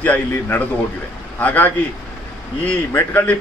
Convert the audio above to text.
ಇಲ್ಲಿ ನಡೆದು ಹೋಗಿವೆ. ಹಾಗಾಗಿ ಈ ಮೇಟಗಳ್ಳಿ.